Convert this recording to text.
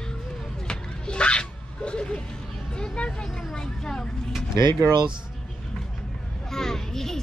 There's nothing in my phone. Hey, girls. Hi.